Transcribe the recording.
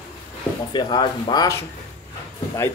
Com a ferragem embaixo. Tá? E